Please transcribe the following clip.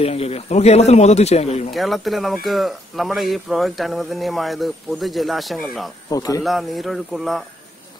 ചെയ്യാൻ കഴിയുക? നമുക്ക് കേരളത്തിൽ മൊത്തത്തിൽ ചെയ്യാൻ കഴിയുമോ? കേരളത്തിൽ നമുക്ക് നമ്മുടെ ഈ പ്രോജക്റ്റ് അനുവദനീയമായത് പൊതുജലാശയങ്ങളിലാണ്. നല്ല നീരൊഴുക്കുള്ള.